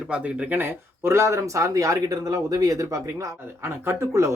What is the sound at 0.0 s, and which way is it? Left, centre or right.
Speech, centre.